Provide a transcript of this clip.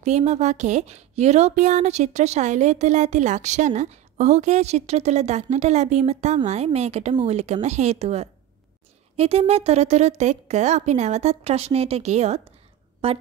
වීම වගේ යුරෝපියානු චිත්‍ර ශෛලිය තුළ ඇති ලක්ෂණ ඔහුගේ චිත්‍ර තුළ දක්නට ලැබීම තමයි මේකට මූලිකම හේතුව. ඉතින් මේ තොරතුරුත් එක්ක අපි නැවතත් ප්‍රශ්නයට ගියොත්,